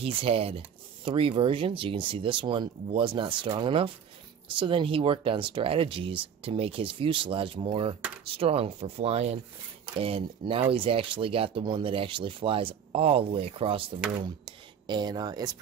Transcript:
He's had three versions. You can see this one was not strong enough. So then he worked on strategies to make his fuselage more strong for flying. And now he's actually got the one that actually flies all the way across the room. And it's